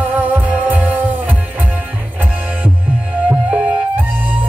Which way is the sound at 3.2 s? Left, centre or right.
Right.